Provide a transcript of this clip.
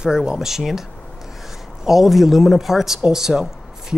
Very well machined. All of the aluminum parts also feel